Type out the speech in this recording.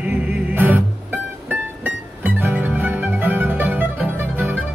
(no speech)